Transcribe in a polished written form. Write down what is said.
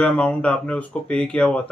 Amount आपने उसको पे किया हुआ था।